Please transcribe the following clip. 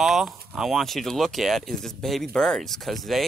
All I want you to look at is this baby birds, because they